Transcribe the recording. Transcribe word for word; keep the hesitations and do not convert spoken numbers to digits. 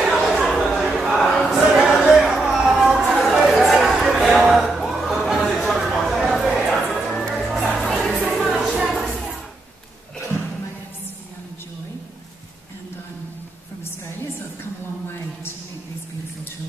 My name's Fiona Joy, and I'm from Australia, so I've come a long way to meet these beautiful children.